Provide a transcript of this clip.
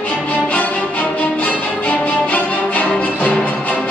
(no speech)